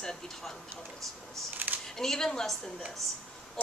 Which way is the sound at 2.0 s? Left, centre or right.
Centre.